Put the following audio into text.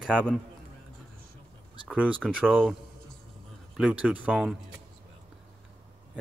Cabin, there's cruise control, Bluetooth phone,